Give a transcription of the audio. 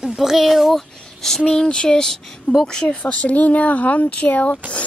Bril, smientjes, boxje, vaseline, handgel.